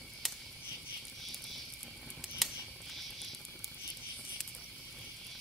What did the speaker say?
(no speech)